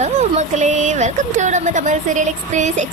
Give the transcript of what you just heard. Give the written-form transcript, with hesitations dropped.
மக்களே, welcome to நம்ம Tamil serial express.